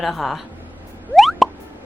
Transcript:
นะคะ